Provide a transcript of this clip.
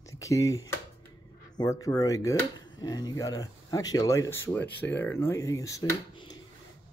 The key worked really good, and you got actually a light a switch. See there at night, you can see.